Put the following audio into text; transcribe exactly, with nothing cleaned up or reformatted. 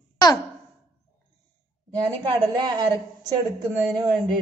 ഞാൻ കടല അരച്ചെടുക്കുന്നതിന് വേണ്ടി.